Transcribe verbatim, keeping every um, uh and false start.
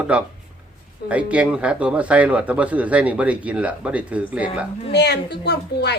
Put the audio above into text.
ดอก ไผเก่งหาตัวมาใส่โลดแต่บ่ซื้อใส่นี่บ่ได้กินล่ะบ่ได้ถือเลขล่ะ แม่นคือความป่วย